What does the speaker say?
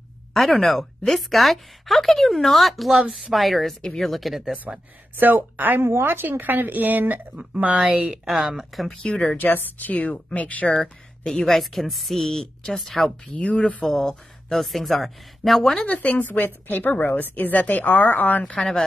I don't know. This guy, how can you not love spiders if you're looking at this one? So I'm watching kind of in my computer just to make sure that you guys can see just how beautiful those things are. Now, one of the things with Paperrose is that they are on kind of